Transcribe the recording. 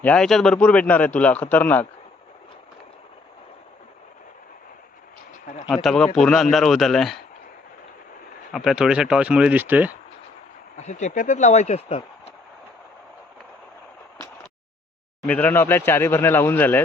या ह्याच्यात भरपूर भेटणार आहे तुला, खतरनाक. आता बघा पूर्ण अंधार होत आलाय, आपल्या थोड्याशा टॉर्चमुळे दिसतोय. असे चेप्यातच लावायचे असतात. मित्रांनो, आपल्या चारी भरण्या लावून झाल्या.